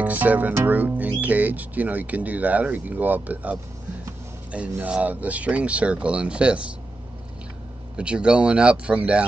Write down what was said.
6, 7 root encaged. You know, you can do that, or you can go up in the string circle in fifths. But you're going up from down.